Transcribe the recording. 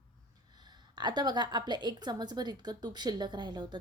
आता बघा, आपलं एक चमचभर इतकं तूप शिल्लक राहिलं होतं.